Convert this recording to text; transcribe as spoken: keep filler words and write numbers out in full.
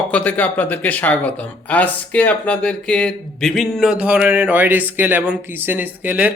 পক্ষ থেকে আপনাদেরকে স্বাগতম। আজকে আপনাদেরকে বিভিন্ন ধরনের ওয়েট স্কেল এবং কিচেন স্কেলের।